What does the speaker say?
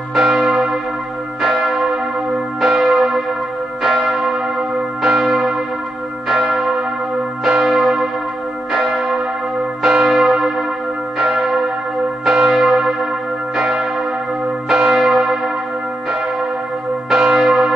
(no speech)